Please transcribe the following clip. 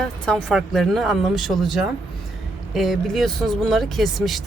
Tam farklarını anlamış olacağım. Biliyorsunuz bunları kesmiştim.